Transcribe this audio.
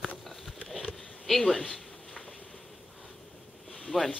England. Go ahead and